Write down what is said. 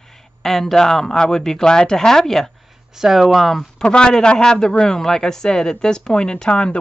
And I would be glad to have you. So, provided I have the room, like I said, at this point in time, the